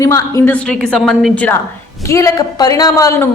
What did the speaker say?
Cinema ఇండస్ట్రీకి సంబంధించిన కీలక పరిణామాలను.